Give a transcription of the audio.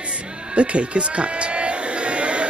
The cake is cut.